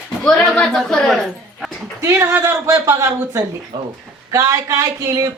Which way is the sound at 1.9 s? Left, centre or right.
Right.